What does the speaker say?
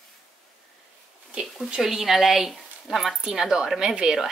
Che cucciolina lei la mattina dorme, è vero,